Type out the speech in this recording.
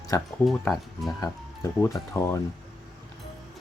จับคู่ตัดนะครับจับคู่ตัดทอน